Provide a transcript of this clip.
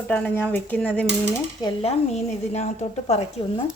ാണ് ഞാൻ വെക്കുന്നത് മീൻ. എല്ലാം മീൻ ഇതിനകത്തോട്ട് പറക്കി ഒന്ന്.